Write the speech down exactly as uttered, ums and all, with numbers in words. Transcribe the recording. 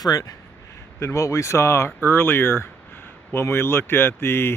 Different than what we saw earlier when we looked at the